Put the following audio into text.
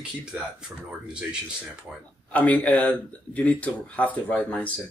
Keep that from an organization standpoint? I mean, you need to have the right mindset.